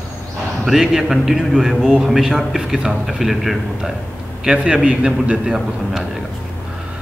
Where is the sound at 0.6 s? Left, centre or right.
Centre.